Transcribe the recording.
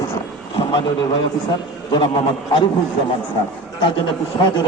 সম্মানীয় নির্বাহী অফিসার জনাব মোহাম্মদ আরিফুজ্জামান স্যার, তার জন্য একটু সজোরে।